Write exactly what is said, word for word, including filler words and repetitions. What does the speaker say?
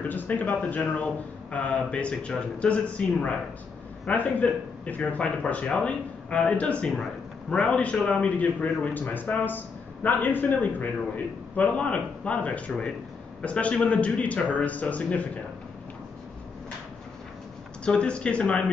But just think about the general uh, basic judgment. Does it seem right? And I think that if you're inclined to partiality, uh, it does seem right. Morality should allow me to give greater weight to my spouse, not infinitely greater weight, but a lot of, lot of extra weight, especially when the duty to her is so significant. So with this case in mind,